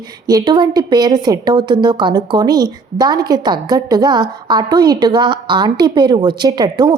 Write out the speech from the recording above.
ఎటువంటి పేరు సెట్ అవుతుందో కనుక్కొని దానికి తగ్గట్టుగా అటు ఇటుగా ఆంటీ పేరు వచ్చేటట్టు.